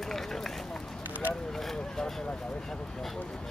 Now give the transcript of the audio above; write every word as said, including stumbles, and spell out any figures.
Mirar y reventarme la cabeza contra el.